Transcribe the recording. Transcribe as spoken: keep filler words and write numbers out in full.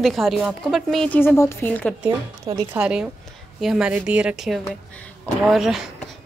दिखा रही हूँ आपको, बट मैं ये चीज़ें बहुत फील करती हूँ तो दिखा रही हूँ। ये हमारे दिए रखे हुए और।